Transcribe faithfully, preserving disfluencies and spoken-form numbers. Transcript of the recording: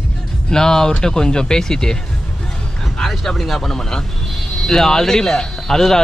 நான் அவர்கிட்ட கொஞ்சம் பேசிட்டு காலேஜ் ஸ்டாப் நீங்கள் பண்ணமாண்ணா? இல்லை, ஆல்ரெடி அதுதான்.